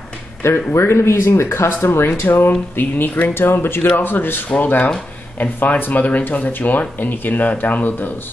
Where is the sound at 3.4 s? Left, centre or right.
Left.